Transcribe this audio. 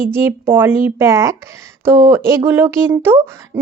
যে পলিপ্যাক, তো এগুলো কিন্তু।